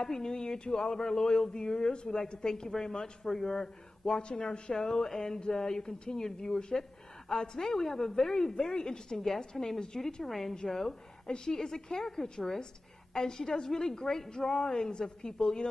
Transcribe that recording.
Happy New Year to all of our loyal viewers. We'd like to thank you very much for your watching our show and your continued viewership. Today we have a very, very interesting guest. Her name is Judy Tourangeau, and she is a caricaturist, and she does really great drawings of people.